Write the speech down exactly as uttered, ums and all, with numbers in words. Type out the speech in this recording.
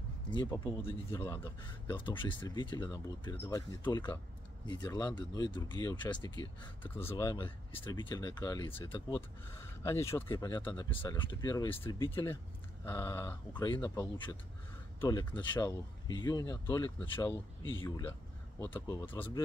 Не по поводу Нидерландов. Дело в том, что истребители нам будут передавать не только Нидерланды, но и другие участники так называемой истребительной коалиции. Так вот, они четко и понятно написали, что первые истребители а, Украина получит то ли к началу июня, то ли к началу июля. Вот такой вот разбег.